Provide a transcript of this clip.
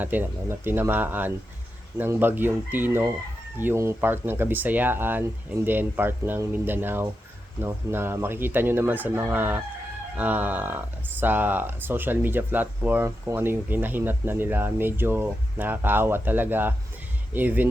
Natin, ano, na tinamaan ng bagyong Tino, yung part ng Kabisayaan and then part ng Mindanao, no, na makikita nyo naman sa mga sa social media platform kung ano yung kinahinatnan nila. Medyo nakakaawa talaga even.